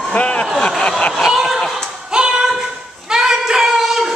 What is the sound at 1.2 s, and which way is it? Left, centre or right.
Chicken, centre.